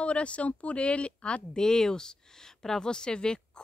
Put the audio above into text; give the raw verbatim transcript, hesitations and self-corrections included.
Oração por ele a Deus, para você ver.